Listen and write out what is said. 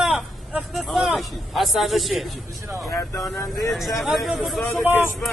اقتصاد. حسن، بشین. گرداننده چرخ اقتصاد کشور.